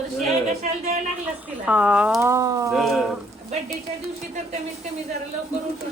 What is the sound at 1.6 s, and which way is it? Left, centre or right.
Speech, centre.